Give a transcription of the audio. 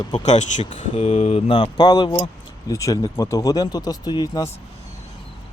Показчик на паливо, лічильник мотогодин тут стоїть у нас.